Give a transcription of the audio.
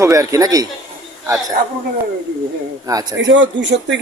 হবে আর কি, নাকি? আচ্ছা আচ্ছা, এটাও 200 থেকে।